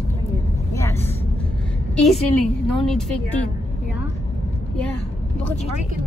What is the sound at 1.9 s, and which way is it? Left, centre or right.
A woman's voice, centre.